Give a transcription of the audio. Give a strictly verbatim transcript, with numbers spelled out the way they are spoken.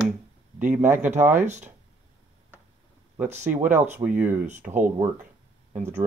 Demagnetized. Let's see what else we use to hold work in the drill.